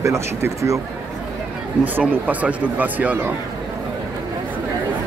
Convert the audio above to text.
Belle architecture. Nous sommes au passage de Gracia là.